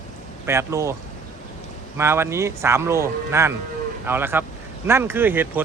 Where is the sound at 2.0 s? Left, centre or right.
Centre.